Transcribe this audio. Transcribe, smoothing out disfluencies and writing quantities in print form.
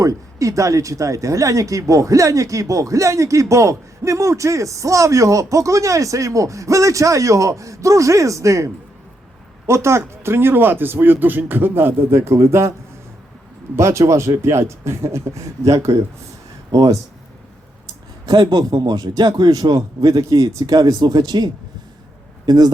І далі читайте. Глянь, який Бог, глянь, який Бог, глянь, який Бог. Не мовчи, слав його, поклоняйся йому, величай його, дружи з ним. Отак тренувати свою душеньку треба деколи, да? Бачу ваші 5. Дякую. Ось. Хай Бог поможе. Дякую, що ви такі цікаві слухачі. І не